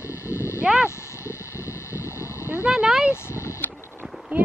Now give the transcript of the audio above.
Yes. Isn't that nice?